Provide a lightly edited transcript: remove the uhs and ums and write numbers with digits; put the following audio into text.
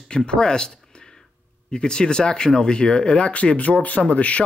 Compressed, you can see this action over here. It actually absorbs some of the shock.